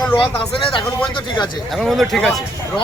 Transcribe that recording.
রথ আসে না এখন পর্যন্ত ঠিক আছে। এখন পর্যন্ত ঠিক আছে।